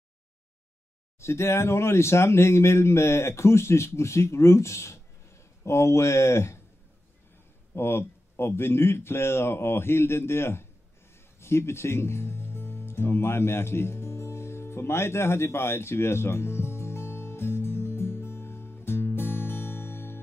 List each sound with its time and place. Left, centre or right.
1.2 s speech: left
7.7 s speech: left
11.3 s music: left